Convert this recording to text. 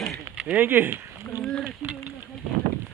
Thank you.